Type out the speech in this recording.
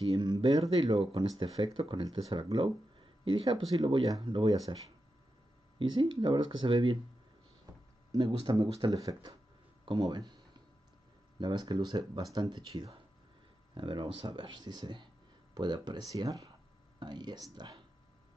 En verde y luego con este efecto, con el Tesseract Glow. Y dije, ah, pues sí, lo voy a hacer. Y sí, la verdad es que se ve bien. Me gusta el efecto. Como ven. La verdad es que luce bastante chido. A ver, vamos a ver si se puede apreciar. Ahí está.